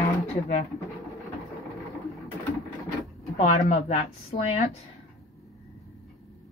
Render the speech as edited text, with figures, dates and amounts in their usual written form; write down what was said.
Down to the bottom of that slant.